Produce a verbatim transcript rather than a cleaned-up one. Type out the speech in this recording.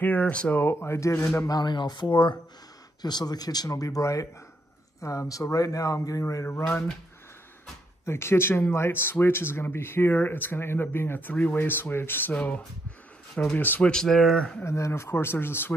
Here, so I did end up mounting all four just so the kitchen will be bright. Um, so right now I'm getting ready to run. The kitchen light switch is gonna be here. It's gonna end up being a three-way switch. So there'll be a switch there. And then of course there's a switch.